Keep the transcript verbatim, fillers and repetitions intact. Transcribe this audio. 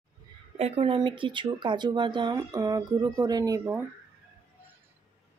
এখন আমি কিছু কাজু বাদাম গুঁড়ো করে নিব।